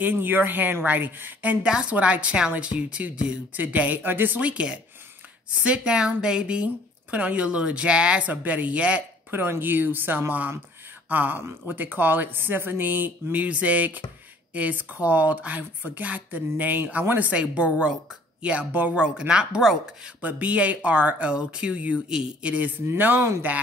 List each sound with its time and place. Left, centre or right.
0.0 s a woman's voice: right
9.3 s a woman's voice: right; by 19.8 s centre
20.2 s a woman's voice: right